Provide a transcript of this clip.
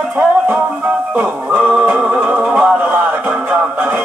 Telephone booth. Ooh, what a lot of good company.